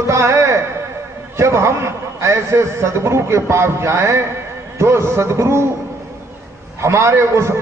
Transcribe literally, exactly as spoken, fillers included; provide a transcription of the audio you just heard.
होता है जब हम ऐसे सदगुरु के पास जाएं जो सदगुरु हमारे उस।